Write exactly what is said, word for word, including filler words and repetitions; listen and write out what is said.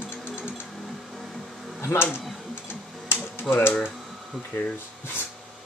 I'm not... Whatever. Who cares?